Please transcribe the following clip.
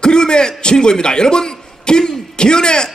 그리움의 주인공입니다. 여러분, 김기현의